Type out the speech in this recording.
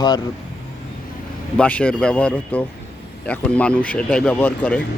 বাঁশের ব্যবহার হতো, এখন মানুষ এটাই ব্যবহার করে।